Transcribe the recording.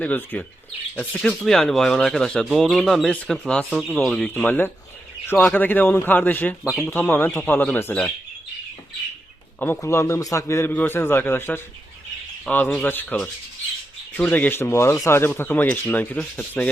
Gözüküyor. Ya sıkıntılı yani bu hayvan arkadaşlar. Doğduğundan beri sıkıntılı. Hastalıklı doğdu büyük ihtimalle. Şu arkadaki de onun kardeşi. Bakın bu tamamen toparladı mesela. Ama kullandığımız takviyeleri bir görseniz arkadaşlar, ağzınız açık kalır. Kür de geçtim bu arada. Sadece bu takıma geçtim ben kürü. Hepsine.